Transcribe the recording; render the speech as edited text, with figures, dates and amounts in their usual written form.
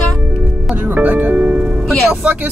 Called you Rebecca? Put your fucking